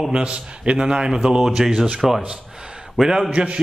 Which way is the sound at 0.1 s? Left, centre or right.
Right.